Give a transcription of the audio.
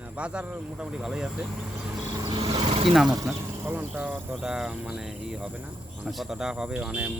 বাজার মোটামুটি ভালোই আছে। কি নাম আপনার? ফলনটা অতটা মানে ই হবে না, মানে কতটা হবে মানে।